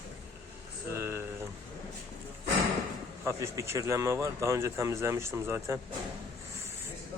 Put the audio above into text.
Hafif bir kirlenme var. Daha önce temizlemiştim zaten.